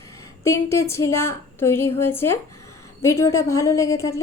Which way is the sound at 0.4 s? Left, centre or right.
Centre.